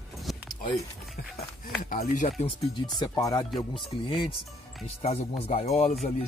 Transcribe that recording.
Olha aí. Ali já tem uns pedidos separados de alguns clientes. A gente traz algumas gaiolas ali.